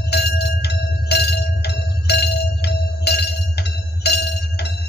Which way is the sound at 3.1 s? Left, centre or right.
Left.